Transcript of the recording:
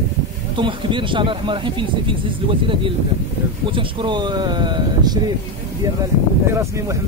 طموح كبير ان شاء الله الرحمن الرحيم فين تهز الوتيره ديال البلاد. وتنشكروا الشريف ديالنا الحمد لله رسمي محمد.